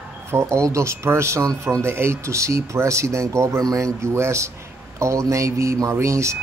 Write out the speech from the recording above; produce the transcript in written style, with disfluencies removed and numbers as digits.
For all those persons from the A to C, president, government, U.S., all Navy, Marines.